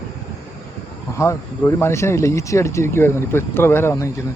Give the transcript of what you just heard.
ആഹാ, ഇവിടെ ഒരു മനുഷ്യനില്ല, ഈച്ച അടിച്ചിരിക്കുമായിരുന്നു. ഇപ്പോൾ എത്ര പേരാ വന്ന് നിൽക്കുന്നത്.